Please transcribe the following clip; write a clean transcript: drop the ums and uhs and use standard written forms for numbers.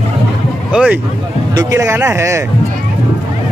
ओए डुबकी लगाना है।